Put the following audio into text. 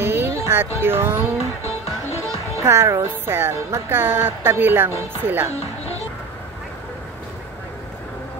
At yung carousel. Magkatabi lang sila.